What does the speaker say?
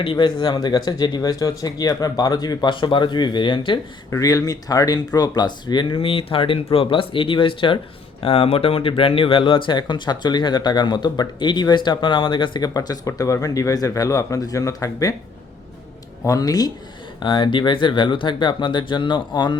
Device আছে আমাদের কাছে, যে ডিভাইসটা হচ্ছে কি আপনার 12 জিবি 512 জিবি ভেরিয়েন্টের Realme 13 Pro Plus। Realme 13 Pro Plus, এই ডিভাইসটার মোটামুটি brand new value আছে এখন 47,000 টাকার মতো। বাট এই ডিভাইসটা আপনারা আমাদের কাছ থেকে পারচেস করতে পারবেন। ডিভাইসের ভ্যালু আপনাদের জন্য থাকবে অনলি, ডিভাইসের ভ্যালু থাকবে আপনাদের জন্য।